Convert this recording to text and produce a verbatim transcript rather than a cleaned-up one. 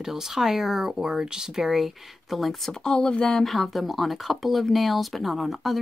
Higher, or just vary the lengths of all of them, have them on a couple of nails but not on other.